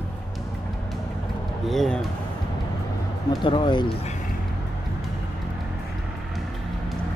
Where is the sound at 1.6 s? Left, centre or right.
Centre.